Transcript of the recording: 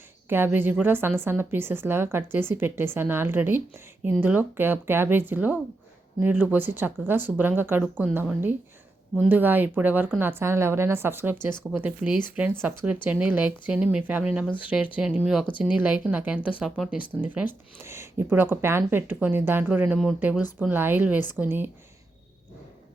Cabbage కూడా సన్న సన్న పీసెస్ లాగా కట్ చేసి పెట్టేశాను ఆల్రెడీ. ఇందులో క్యాబేజీలో నీళ్లు పోసి చక్కగా శుభ్రంగా కడుక్కుందామండి. ముందుగా ఇప్పటి వరకు నా ఛానల్ ఎవరైనా సబ్స్క్రైబ్ చేసుకోకపోతే please friends subscribe చేయండి, లైక్ చేయండి, మీ family members share చేయండి. మీ ఒక చిన్న లైక్ నాకు ఎంతో సపోర్ట్ ఇస్తుంది ఫ్రెండ్స్. ఇప్పుడు ఒక ప్యాన్ పెట్టుకొని దాంట్లో 2-3 టేబుల్ స్పూన్ల ఆయిల్ వేసుకొని.